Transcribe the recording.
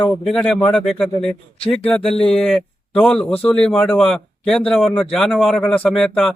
ಬಿಡುಗಡೆ ಮಾಡಬೇಕಂತೇಳಿ ಶೀಘ್ರದಲ್ಲಿಯೇ ಟೋಲ್ ವಸೂಲಿ ಮಾಡುವ ಕೇಂದ್ರವನ್ನು ಜಾನುವಾರುಗಳ ಸಮೇತ.